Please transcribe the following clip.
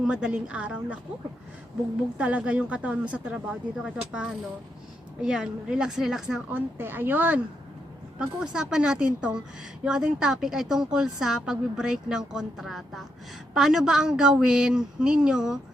Madaling araw. Naku, bugbog talaga yung katawan mo sa trabaho dito kahit paano. Ayan, relax, relax ng onte. Ayun. Pag-uusapan natin yung ating topic ay tungkol sa pagbe-break ng kontrata. Paano ba ang gawin ninyo?